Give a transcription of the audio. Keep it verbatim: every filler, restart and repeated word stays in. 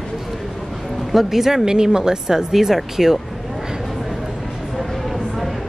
Look, these are mini Melissas. These are cute.